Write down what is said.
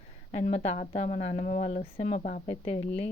And మా తాత మా నాన్నమ్మ వాళ్ళు వస్తే మా పాప అయితే వెళ్ళి.